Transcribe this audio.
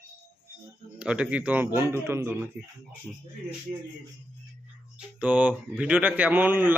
ওটা কি তোমার বন্ধু টন্ধু নাকি? তো ভিডিওটা কেমন?